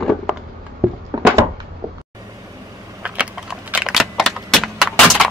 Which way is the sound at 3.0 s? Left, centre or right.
Centre.